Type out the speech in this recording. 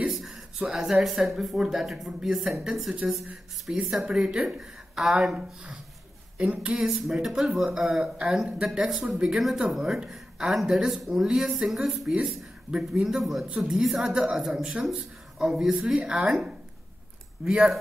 So as I had said before, that it would be a sentence which is space separated, and in case multiple and the text would begin with a word and there is only a single space between the words. So these are the assumptions, obviously, and we are